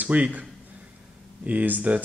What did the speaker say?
Week is that